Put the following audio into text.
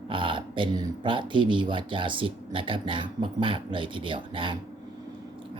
เป็นพระที่มีวาจาสิทธิ์นะครับนะมากๆเลยทีเดียวนะ